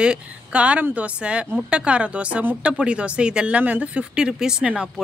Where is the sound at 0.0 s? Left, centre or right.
Centre.